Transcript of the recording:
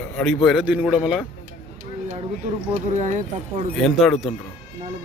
అడిగిపోయారా దీన్ని కూడా మళ్ళా? అడుగుతురు పోతురు కానీ తక్కువ అడుగుతురు. ఎంత అడుగుతుండ్రు?